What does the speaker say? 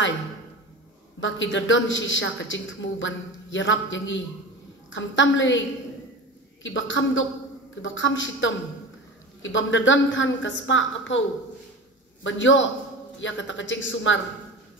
Baki dadon shisha ka jing thmu ban yarap yangi kham tam le ki ba kham duk ki ba kham shitom ki bam dadon than ka spa ka pho ban yo ya ka ta ka jing sumar.